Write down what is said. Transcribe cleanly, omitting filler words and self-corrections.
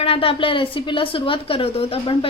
पण आता आपल्या रेसिपीला सुरुवात करत आहोत. आपण.